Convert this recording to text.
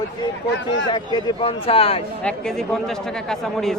25, 1 KG 50। 1 KG 50 টাকা কাঁচামরিচ।